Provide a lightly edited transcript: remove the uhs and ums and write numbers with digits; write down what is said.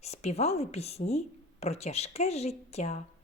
Співали пісні про тяжке життя.